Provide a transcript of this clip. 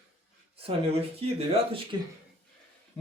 Самі легкі, дев'яточки.